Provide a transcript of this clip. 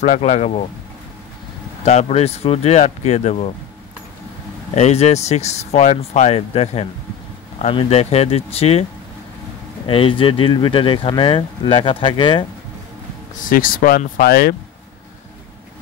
Plug লাগাবো, তারপরে screw দিয়ে আটকিয়ে দেব। এই যে 6.5 দেখেন, আমি দেখিয়ে দিচ্ছি। এই যে ড্রিল বিটের এখানে লেখা থাকে 6.5।